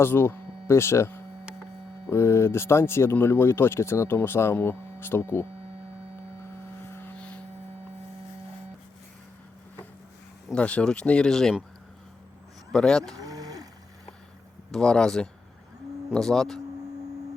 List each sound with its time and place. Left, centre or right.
0.0 s speech: left
10.5 s speech: centre
12.7 s speech: centre
13.1 s a sound: right
14.7 s speech: centre